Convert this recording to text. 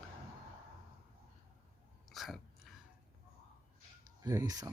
ครับเหลืออีกสอง